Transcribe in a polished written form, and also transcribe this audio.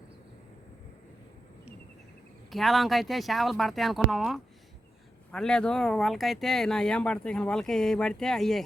కేలంకైతే చేపలు పడతాయి అనుకున్నాము, పడలేదు. వాళ్ళకైతే నా ఏం పడతాయి కానీ వాళ్ళకి ఏ పడితే అయ్యే.